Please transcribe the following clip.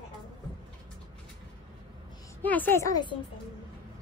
Yeah, I swear it's all the same standee.